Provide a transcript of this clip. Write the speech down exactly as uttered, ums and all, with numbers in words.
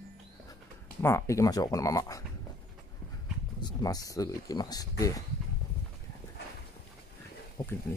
まあ、行きましょう、このまま。まっすぐ行きまして、沖に。